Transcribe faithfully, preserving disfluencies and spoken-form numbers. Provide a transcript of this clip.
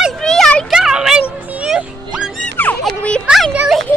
We are going to and we finally.